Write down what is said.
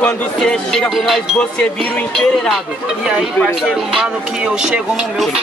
Quando cê chega com nós, você vira o empereirado. E aí, parceiro, mano, que eu chego no meu.